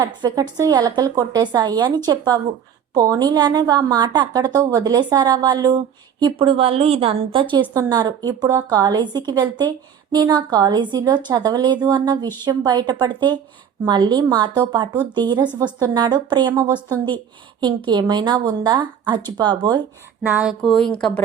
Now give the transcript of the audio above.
Certificates ఎలకలు కొట్టేశాయి అని చెప్పావు. పోనీలేని ఆ మాట అక్కడితో వదిలేశారా వాళ్ళు? ఇప్పుడు వాళ్ళు ఇదంతా చేస్తున్నారు. ఇప్పుడు ఆ కాలేజీకి వెళ్తే నేను ఆ కాలేజీలో చదవలేదు అన్న విషయం బయటపడితే మళ్ళీ మాతో పాటు ధీరజ్ వస్తున్నాడు, ప్రేమ వస్తుంది. ఇంకేమైనా ఉందా? అచ్చి బాబోయ్, నాకు ఇంకా.